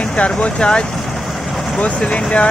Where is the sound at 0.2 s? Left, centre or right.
Left.